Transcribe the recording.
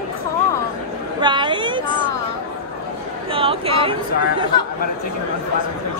Calm. Right? Yeah. No, okay. I'm sorry, I might have taken one final picture.